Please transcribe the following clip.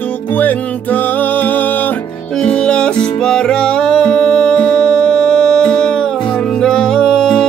Cuenta las parrandas.